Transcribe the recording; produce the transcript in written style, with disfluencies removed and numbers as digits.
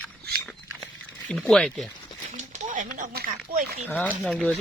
กินกล้วยเตี๋ย กินกล้วยมันออกมาหากล้วยกิน อ๋อลองดู